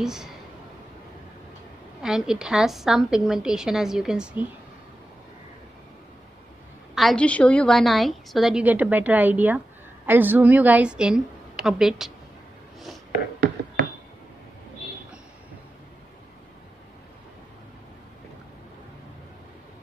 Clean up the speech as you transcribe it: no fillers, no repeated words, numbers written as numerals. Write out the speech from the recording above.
And it has some pigmentation, as you can see. I'll just show you one eye so that you get a better idea. I'll zoom you guys in a bit.